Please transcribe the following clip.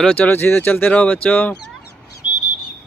चलो चलो सीधे चलते रहो बच्चों।